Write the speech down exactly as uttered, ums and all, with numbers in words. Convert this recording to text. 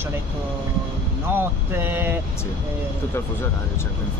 Letto di notte. Sì, eh... tutto il fuso orario, certo.